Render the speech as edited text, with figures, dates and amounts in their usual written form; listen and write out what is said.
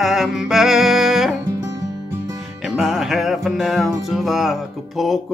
I'm back in my half an ounce of Acapulco.